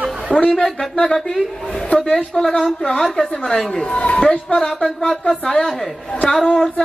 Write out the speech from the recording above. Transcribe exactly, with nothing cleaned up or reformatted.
उड़ी में एक घटना घटी तो देश को लगा हम त्योहार कैसे मनाएंगे, देश पर आतंकवाद का साया है, चारों ओर से।